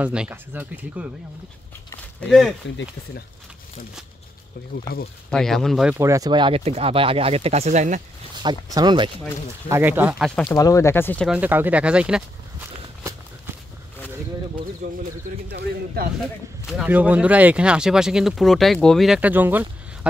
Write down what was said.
নাই। কাছে যাওয়া কি ঠিক হবে ভাই আমাদের? তুমি দেখতেছি না, ওকে উঠাবো ভাই। এমন ভাবে পড়ে আছে ভাই, আগের থেকে ভাই, আগের থেকে কাছে যায় না। সালমান ভাই, আগে একটু আশপাশটা ভালোভাবে দেখার চেষ্টা করেন তো কাউকে দেখা যায় কিনা। গভীর জঙ্গলের ভিতরে কিন্তু আমরা এই মুহূর্তে আছি। প্রিয় বন্ধুরা, এখানে আশেপাশে কিন্তু পুরোটাই গভীর একটা জঙ্গল। আর